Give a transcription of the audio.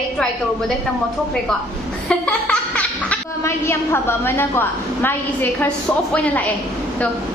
ꯑꯩ ꯇ꯭ꯔꯥꯏ ꯇꯧꯔꯨꯕꯗ ꯈꯤꯇꯪ ꯃꯣꯠꯊꯣꯛꯈ꯭ꯔꯦꯀꯣ। ꯃꯥꯒꯤ ꯌꯥꯝ ꯐꯕ ꯑꯃꯅꯀꯣ, ꯃꯥꯒꯤꯁꯦ ꯈꯔ ꯁꯣꯐ ꯑꯣꯏꯅ ꯂꯥꯛꯑꯦ। ꯑꯗꯣ।